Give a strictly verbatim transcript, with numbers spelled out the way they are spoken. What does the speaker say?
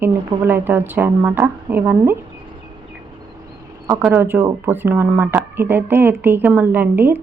ఇన్ని పువ్వులు అయితే వచ్చాయన్నమాట. ఇవన్నీ ఒకరోజు పూసినవి అనమాట. ఇదైతే తీగ మల్లె అండి.